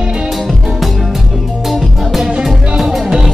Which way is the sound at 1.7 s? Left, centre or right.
Centre.